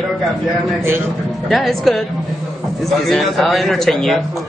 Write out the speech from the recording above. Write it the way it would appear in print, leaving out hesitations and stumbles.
Yeah, it's good. It's decent. I'll entertain you.